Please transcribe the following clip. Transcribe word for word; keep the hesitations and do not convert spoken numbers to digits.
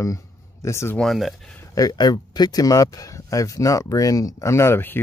Um, this is one that I, I picked him up. I've not been, I'm not a huge